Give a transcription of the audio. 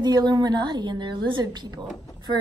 The Illuminati and their lizard people. For